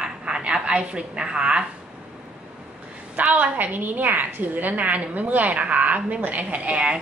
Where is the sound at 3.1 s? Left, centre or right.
Right.